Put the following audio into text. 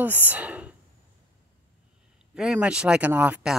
Very much like an off-balance.